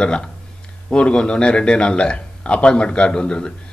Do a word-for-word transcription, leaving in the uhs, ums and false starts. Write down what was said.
வந்துடுறான். ஊருக்கு வந்தோடனே ரெண்டே நாளில் அப்பாயின்மெண்ட் கார்டு வந்துடுது.